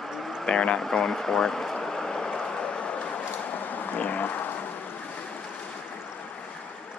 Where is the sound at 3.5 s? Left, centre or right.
Left.